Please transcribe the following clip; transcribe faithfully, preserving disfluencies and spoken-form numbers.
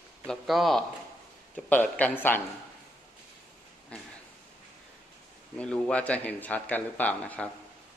แล้วก็ จะเปิดกันสั่น ไม่รู้ว่าจะเห็นชัดกันหรือเปล่านะครับ